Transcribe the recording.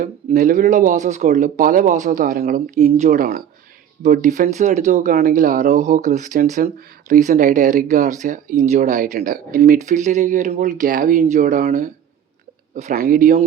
നിലവിലുള്ള ബാഴ്സ സ്ക്വാഡിൽ പല ബാഴ്സ താരങ്ങളും ഇഞ്ചേർഡാണ്. ഇപ്പോൾ ഡിഫൻസ് എടുത്തു നോക്കുകയാണെങ്കിൽ Araujo, Christensen, റീസെന്റായിട്ട് Eric Garcia injured ആയിട്ടുണ്ട്. മിഡ്ഫീൽഡിലേക്ക് വരുമ്പോൾ ഗാവി ഇഞ്ചേർഡാണ്, Frankie de Jong.